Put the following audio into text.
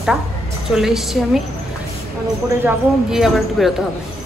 চলে এসেছি আমি, এখন উপরে যাবো, গিয়ে আবার একটু বেরোতে হবে।